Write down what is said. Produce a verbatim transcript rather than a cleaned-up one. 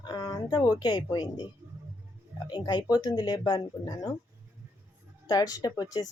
అంతా ఓకే అయిపోయింది. ఇంక అయిపోతుంది లేబ్బా అనుకున్నాను. థర్డ్ స్టెప్ వచ్చేసి.